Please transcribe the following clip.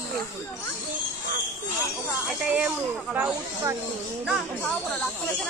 এটা এমু বা উট পাখি।